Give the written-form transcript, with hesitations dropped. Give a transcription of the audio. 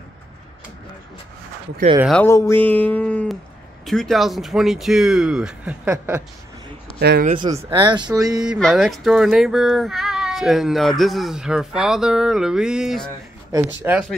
Okay, Halloween 2022. And this is Ashley, my next door neighbor. Hi. And this is her father, Luis. And Ashley.